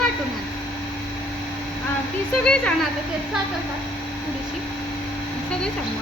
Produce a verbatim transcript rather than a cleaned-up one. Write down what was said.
वाटून आण. हा, ती सगळीच आण आता, ते सात थोडीशी सगळीच आण.